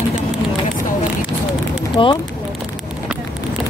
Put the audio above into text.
Restaurant dito sa Hong Kong. Oh?